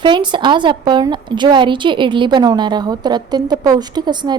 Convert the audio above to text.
Friends, आज आपण ज्वारीची इडली बनवणार आहोत. तर अत्यंत पौष्टिक असणारी.